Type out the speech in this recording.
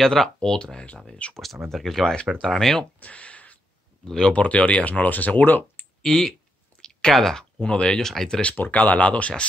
Otra es la de supuestamente aquel que va a despertar a Neo. Lo digo por teorías, no lo sé seguro. Y cada uno de ellos, hay tres por cada lado, o sea,